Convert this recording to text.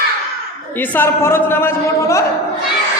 ঈশার ফরজ নামাজ মোট হলো।